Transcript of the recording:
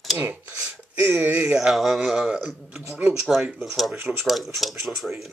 Yeah, looks great, looks rubbish, looks great, looks rubbish, looks great. You know.